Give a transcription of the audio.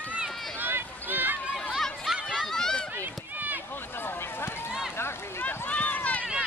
Because you just there to be with people. It doesn't matter. You know, it really doesn't.